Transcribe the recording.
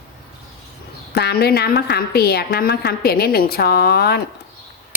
ตามด้วยน้ำมะขามเปียก น้ำมะขามเปียกนี่1ช้อน